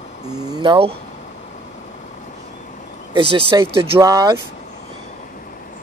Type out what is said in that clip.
No. Is it safe to drive?